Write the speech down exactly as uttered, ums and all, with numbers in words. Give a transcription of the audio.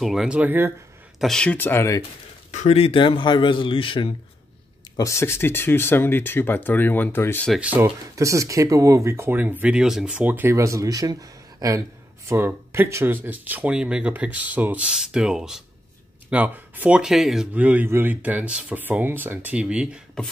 Lens right here that shoots at a pretty damn high resolution of sixty-two seventy-two by thirty-one thirty-six. So this is capable of recording videos in four K resolution, and for pictures it's twenty megapixel stills. Now four K is really, really dense for phones and T V, but